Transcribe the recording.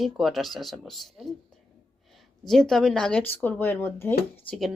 Quarter চা চামচ। যেহেতু আমি নাগেটস করবো, এর মধ্যেই চিকেন।